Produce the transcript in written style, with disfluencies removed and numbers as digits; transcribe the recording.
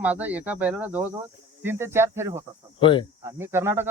माझं एका बैलाला जवळजवळ 3 ते 4 फेरी होत असतात. होय. मी कर्नाटक.